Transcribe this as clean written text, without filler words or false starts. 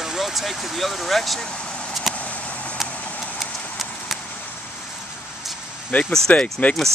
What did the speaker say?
Gonna rotate to the other direction. Make mistakes, make mistakes.